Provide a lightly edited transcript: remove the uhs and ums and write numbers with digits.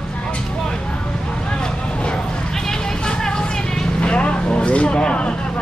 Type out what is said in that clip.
哦，留一包。